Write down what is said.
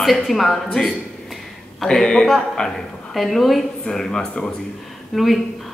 Settimane, giusto? Sì. All'epoca. All'epoca. E lui? Sono rimasto così. Lui?